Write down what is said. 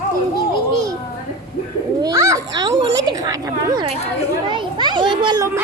วิ่งดิวิ่งดิ วิ่งเอาแล้วจะขาดทำเพื่ออะไร ไปไป เฮ้ยเพื่อนล้ม